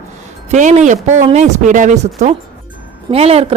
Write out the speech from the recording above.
Fan எப்போவுமே ஸ்பீடாகவே சுற்றும். மேலே இருக்கிற